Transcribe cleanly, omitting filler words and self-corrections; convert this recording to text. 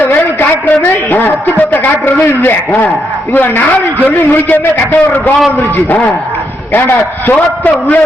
விரல் காட்டுறது, சொத்து பத்த காட்டுறது இல்ல. இவ நானும் சொல்லி முடிக்காம கட்ட வர்ற கோவம் வந்துருச்சு. ஏண்டா சோத்த உள்ள.